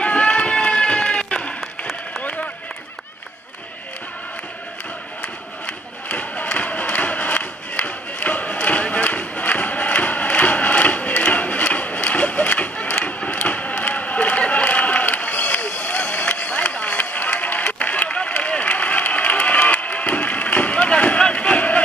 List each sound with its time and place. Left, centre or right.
0.0 s run: left
6.0 s crowd: left
21.2 s a sound: left